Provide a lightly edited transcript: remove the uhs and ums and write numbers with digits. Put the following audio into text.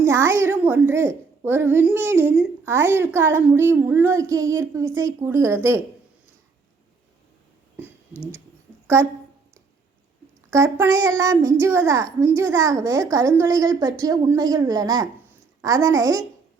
ஞாயிறும் ஒன்று. ஒரு விண்மீனின் ஆயுள் காலம் முடியும் உள்நோக்கிய ஈர்ப்பு விசை கூடுகிறது. கற்பனையெல்லாம் மிஞ்சுவதாகவே கருந்துளைகள் பற்றிய உண்மைகள் உள்ளன. அதனை.